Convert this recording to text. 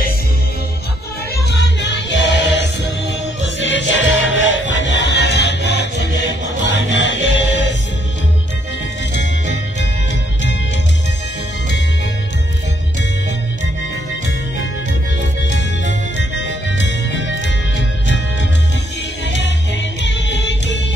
Usichelewe, fanya haraka, twende kwa Bwana Yesu.